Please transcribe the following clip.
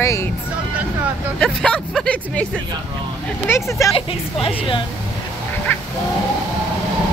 Great. The found footage makes it sound like splash.